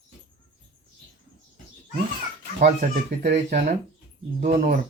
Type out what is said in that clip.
हॉलसाठी Putli channel 2वर.